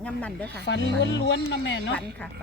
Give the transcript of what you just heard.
ยามนั้นเด้อค่ะ ฝันล้วนๆนะแม่เนาะ ฝันค่ะ